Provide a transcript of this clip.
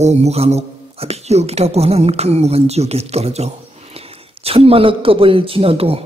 오무간옥 아비지옥이라고 하는 극무간 지옥에 떨어져 천만억겁을 지나도